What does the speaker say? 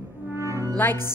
Like.